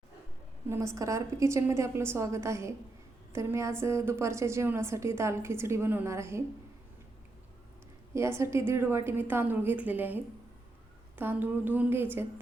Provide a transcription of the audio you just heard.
नमस्कार, RP किचनमध्ये आपलं स्वागत आहे. तर मी आज दुपारच्या जेवणासाठी दाल खिचडी बनवणार आहे. यासाठी 1.5 वाटी मी तांदूळ घेतलेले आहेत. तांदूळ धुवून घ्यायचे आहेत.